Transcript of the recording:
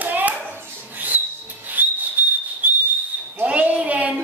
Hayden.